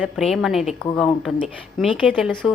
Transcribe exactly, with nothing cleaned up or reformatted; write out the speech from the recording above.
ప్రేమ అనేది ఎక్కువగా ఉంటుంది. మీకే తెలుసు.